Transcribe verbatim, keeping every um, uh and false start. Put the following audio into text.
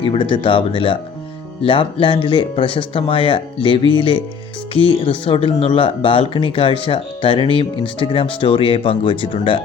ഇവിടുത്തെ താപനില. ലാപ്ലാൻഡിലെ പ്രശസ്തമായ ലെവിയിലെ സ്കീ റിസോർട്ടിൽ നിന്നുള്ള ബാൽക്കണി കാഴ്ച തരിണിയും ഇൻസ്റ്റഗ്രാം സ്റ്റോറിയായി പങ്കുവച്ചിട്ടുണ്ട്.